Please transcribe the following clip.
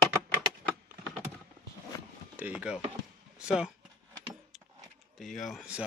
There you go. So there you go. So.